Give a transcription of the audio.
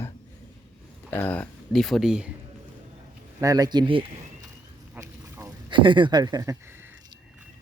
D4D ได้อะไรกินพี่ ผัดกะเพรา